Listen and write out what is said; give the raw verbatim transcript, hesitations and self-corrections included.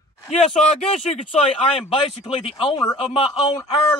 Yeah, so I guess you could say I am basically the owner of my own airline.